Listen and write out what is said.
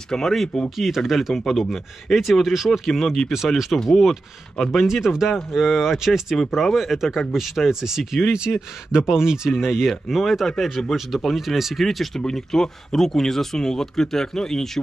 Комары, пауки и так далее и тому подобное. Эти вот решетки, многие писали, что вот, от бандитов, да, отчасти вы правы, это как бы считается security дополнительное, но это опять же больше дополнительное security, чтобы никто руку не засунул в открытое окно и ничего.